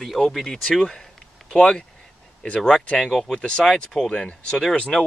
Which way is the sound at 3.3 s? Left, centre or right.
Centre.